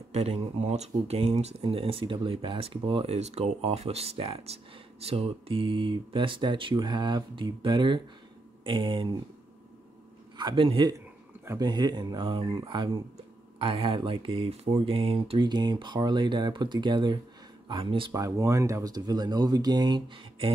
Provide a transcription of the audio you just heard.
Betting multiple games in the NCAA basketball is go off of stats. So the best stats you have, the better. And I've been hitting. I had like a 4-game, 3-game parlay that I put together. I missed by one. That was the Villanova game.